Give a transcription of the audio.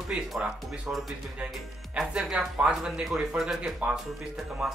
Rupees और आपको भी 100 रुपीज मिल जाएंगे। ऐसे करके आप 5 बंदे को रेफर करके 500 रुपीज तक कमा।